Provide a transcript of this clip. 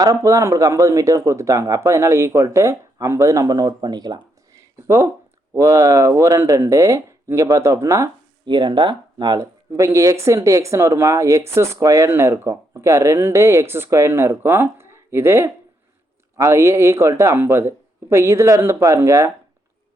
பரப்பு தான் நம்மளுக்கு 50 மீட்டர்னு கொடுத்துட்டாங்க. அப்போ அதனால் ஈக்குவல் டு 50 நம்ம நோட் பண்ணிக்கலாம். இப்போது ஓ ரெண்டு ரெண்டு, இங்கே பார்த்தோம் அப்படின்னா இரண்டா நாலு. இப்போ இங்கே எக்ஸ் இன்ட்டு எக்ஸ்னு வருமா? எக்ஸ் ஸ்கொயர்னு இருக்கும். ஓகே, ரெண்டு எக்ஸ் ஸ்கொயர்னு இருக்கும். இது ஈக்குவல் டு 50. இப்போ இதிலேருந்து பாருங்கள்.